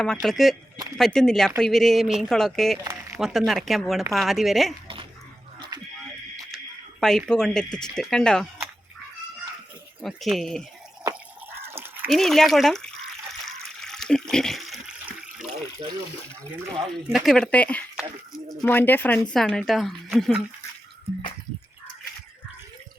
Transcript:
മക്കൾക്ക് പറ്റുന്നില്ല. അപ്പോൾ ഇവർ മീൻ കുളമൊക്കെ മൊത്തം നിറയ്ക്കാൻ പോവാണ്. പാതി വരെ പൈപ്പ് കൊണ്ടെത്തിച്ചിട്ട് കണ്ടോ. ഓക്കേ, ഇനിയില്ല കുടം. ഇതൊക്കെ ഇവിടുത്തെ മോന്റെ ഫ്രണ്ട്സാണ് കേട്ടോ.